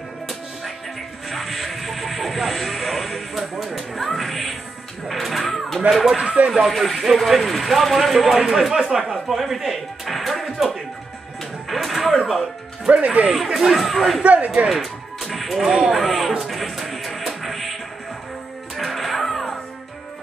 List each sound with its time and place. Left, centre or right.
1.3 s a sound: centre
4.2 s music: centre
5.8 s speech: centre
6.1 s speech: right
6.7 s speech: centre
11.7 s music: centre
12.8 s speech: right
13.5 s speech: centre
13.7 s speech: centre
14.2 s speech: right
14.7 s music: centre
15.7 s speech: centre
16.0 s music: centre
18.8 s music: centre